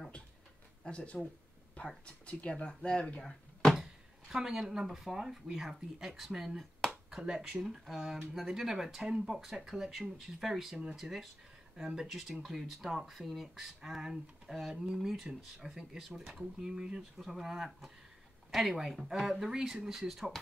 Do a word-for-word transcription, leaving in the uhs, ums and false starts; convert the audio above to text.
Out as it's all packed together. There we go. Coming in at number five, we have the X-Men collection. Um, now they did have a ten box set collection, which is very similar to this, um, but just includes Dark Phoenix and uh, New Mutants, I think is what it's called, New Mutants or something like that. Anyway, uh, the reason this is top